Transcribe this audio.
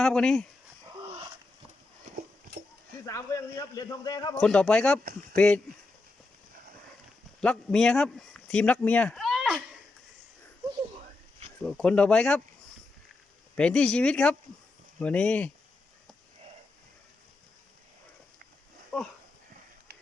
ครับคนนี้ ที่สามก็ยังดีครับเหรียญทองแดงครับผม คนต่อไปครับเพจ รักเมียครับ ทีมรักเมีย คนต่อไปครับ เป็นที่ชีวิตครับ วันนี้